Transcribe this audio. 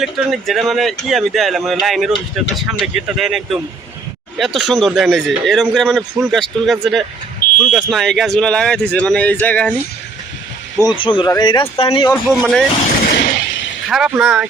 Electronic যেটা মানে আমি দেখাইলাম, মানে লাইনের অফিসটা সামনে গেটটা দেন একদম এত সুন্দর দেন। এই যে এরকম করে মানে ফুল গাছ টুল গাছ, যেটা ফুল গাছ না, এই গাছগুলো লাগাই দিছে, মানে এই জায়গাখানি বহুত সুন্দর। আর এই রাস্তাখানি অল্প মানে খারাপ না।